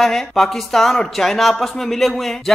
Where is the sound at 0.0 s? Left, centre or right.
Centre.